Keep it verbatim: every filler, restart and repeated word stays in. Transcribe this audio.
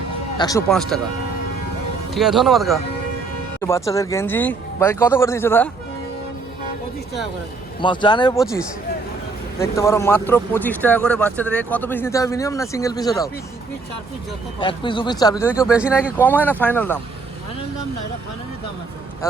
একশো পাঁচ টাকা। ঠিক আছে, ধন্যবাদ কাকা। বাচ্চাদের গেঞ্জি ভাই কত করে দিচ্ছে দা? পঁচিশ টাকা করে। মাস যা নেবে পঁচিশ। দেখতে পারো মাত্র পঁচিশ টাকা করে বাচ্চাদের। এ কত পিস নিতে হবে মিনিমাম, না সিঙ্গেল পিসও দাও? পিস, দু পিস, চার পিস, যত। এক পিস, দু পিস, চার পিস। যদি কেউ বেশি না কি কম হয় না ফাইনাল দাম? ফাইনাল দাম না, এটা ফাইনালি দাম আছে।